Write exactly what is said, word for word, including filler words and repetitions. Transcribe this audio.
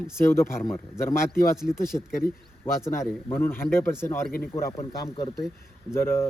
Save the farmer. जर माती वाचली तर शेतकरी वाचणार आहे. म्हणून हंड्रेड पर्सेंट ऑर्गॅनिकवर आपण काम करतोय. जर.